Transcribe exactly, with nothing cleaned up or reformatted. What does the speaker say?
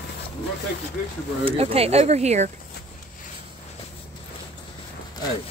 We're gonna take your picture, bro. Okay, over here. Hey.